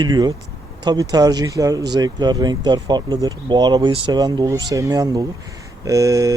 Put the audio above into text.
Geliyor. Tabi tercihler, zevkler, renkler farklıdır. Bu arabayı seven de olur, sevmeyen de olur.